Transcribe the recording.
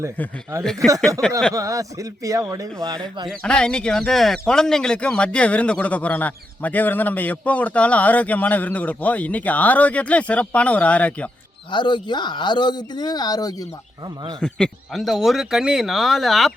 அதுக்கப்புறமா சில்பியா உடனே வாடை. ஆனால் இன்னைக்கு வந்து குழந்தைங்களுக்கு மதிய விருந்து கொடுக்க போகிறோண்ணா. மதிய விருந்து நம்ம எப்போ கொடுத்தாலும் ஆரோக்கியமான விருந்து கொடுப்போம். இன்னைக்கு ஆரோக்கியத்துலேயும் சிறப்பான ஒரு ஆரோக்கியம். ஆரோக்கியம், ஆரோக்கியத்துலேயும் ஆரோக்கியமா. ஆமா, அந்த ஒரு கண்ணி 4.